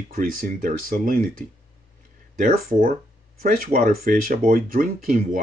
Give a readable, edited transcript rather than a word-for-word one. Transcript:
Decreasing their salinity. Therefore, freshwater fish avoid drinking